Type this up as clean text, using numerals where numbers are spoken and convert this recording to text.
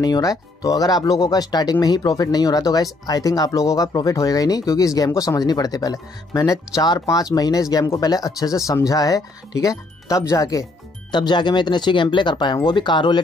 नहीं हो रहा है। तो अगर आप लोगों का स्टार्टिंग में ही प्रॉफिट नहीं हो रहा तो guys I think आप लोगों का प्रॉफिट होएगा ही नहीं, क्योंकि इस गेम को समझनी पड़ते। पहले मैंने 4-5 महीने इस गेम को पहले अच्छे से समझा है, ठीक है, तब जाके मैं इतनी अच्छी गेम प्ले कर पाया हूँ, वो भी कार।